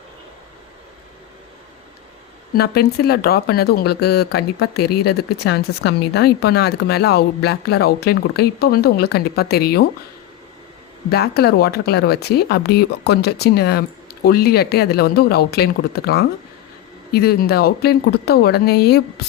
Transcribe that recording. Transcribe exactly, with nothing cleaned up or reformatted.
நான் பென்சிலில் ட்ரா பண்ணது உங்களுக்கு கண்டிப்பாக தெரிகிறதுக்கு சான்சஸ் கம்மி தான். இப்போ நான் அதுக்கு மேலே அவு black colour outline கொடுக்க இப்போ வந்து உங்களுக்கு கண்டிப்பாக தெரியும். Black colour water colour வச்சு அப்படி கொஞ்சம் சின்ன ஒல்லியாட்டி அதில் வந்து ஒரு அவுட்லைன் கொடுத்துக்கலாம். இது இந்த அவுட்லைன் கொடுத்த உடனேயே.